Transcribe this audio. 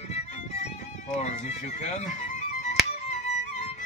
Horns if you can.